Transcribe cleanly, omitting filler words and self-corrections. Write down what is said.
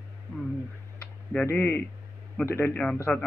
Jadi untuk